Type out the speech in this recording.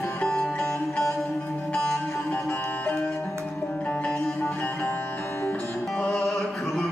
Aklım.